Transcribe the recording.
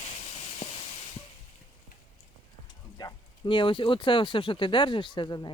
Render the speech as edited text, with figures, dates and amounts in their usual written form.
Да. Ні, ось оце ось, що ти держишся за неї.